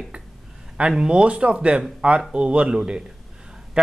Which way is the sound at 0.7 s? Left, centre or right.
Centre.